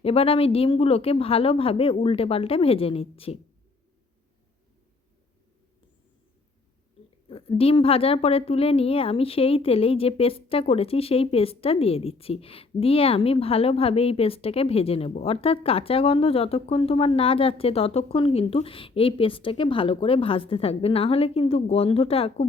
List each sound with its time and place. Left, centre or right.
0.0 s a woman's voice: left
7.3 s a woman's voice: left